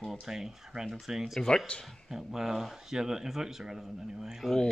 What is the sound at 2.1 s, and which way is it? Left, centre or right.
Speech, centre.